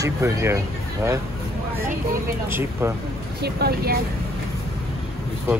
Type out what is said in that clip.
Cheaper here, right? Cheaper. Cheaper, yes. Because